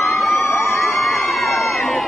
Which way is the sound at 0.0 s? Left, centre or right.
Left.